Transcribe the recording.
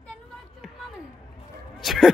تینوں میں چوما میں۔